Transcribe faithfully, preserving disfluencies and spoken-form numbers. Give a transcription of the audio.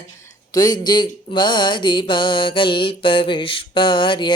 त्वजिह्वादिपाकल्पविष्पार्य।